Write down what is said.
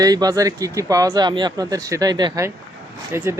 এই বাজারে কি কি পাওয়া যায় আমি আপনাদের সেটাই দেখাই। এই যে।